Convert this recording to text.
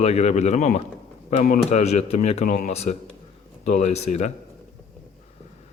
Da girebilirim ama ben bunu tercih ettim yakın olması dolayısıyla.